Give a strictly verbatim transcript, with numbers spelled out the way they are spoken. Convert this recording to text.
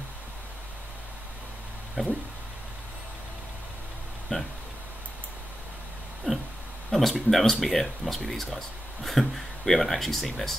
Have we? No. Oh. That must be, that must be here. It must be these guys. We haven't actually seen this.